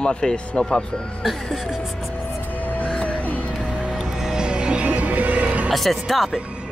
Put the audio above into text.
My face, no pop stars. I said stop it.